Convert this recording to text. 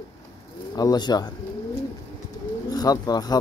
الله شاهد، خطرة.